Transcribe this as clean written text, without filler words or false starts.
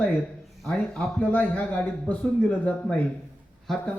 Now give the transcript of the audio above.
आहेत आणि आपल्याला ह्या गाडीत बसून दिलं जात नाही, हा त्यांना.